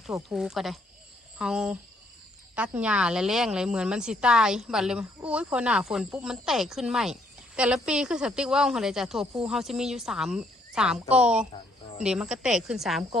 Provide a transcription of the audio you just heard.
ถั่วพูก็ได้ เฮา ตัดหญ้าและแล้งเลยเหมือนมันสิตายบัดเลยโอ้ยพอหน้าฝนปุ๊บมันแตกขึ้นใหม่ แต่ละปีคือสติ๊กว่าของเลยจ้ะถั่วพูเฮาจะมีอยู่สามกอ เดี๋ยวมันก็แตกขึ้นสามกอ